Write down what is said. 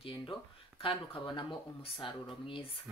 Rugendo kandi ukabonamo umusaruro mwiza.